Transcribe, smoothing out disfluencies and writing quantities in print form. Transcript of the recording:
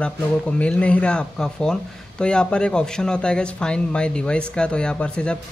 आप लोगों को मिल नहीं रहा आपका फ़ोन, तो यहाँ पर एक ऑप्शन होता है guys find my device का। तो यहाँ पर से जब